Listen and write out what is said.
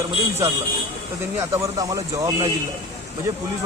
मध्ये विचारलं, तर त्यांनी आतापर्यंत आम्हाला जबाब नाही दिला. म्हणजे पोलीस.